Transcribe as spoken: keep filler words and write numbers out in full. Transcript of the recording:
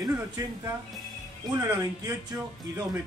En uno ochenta, uno noventa y ocho y dos metros.